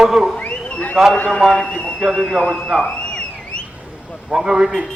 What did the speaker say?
రోజు ఈ కార్యక్రమానికి ముఖ్య అతిథిగా వచ్చిన వంగవీటి.